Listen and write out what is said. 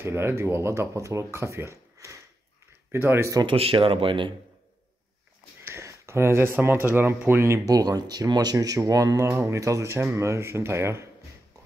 Devorlar до потолок kafel. Bir de Ariston shishalari bor. Kanalizatsiya montajlari ham полный bo'lgan. Kir mashina uchun vanna, unitaz uchun hamma uchun tayyor.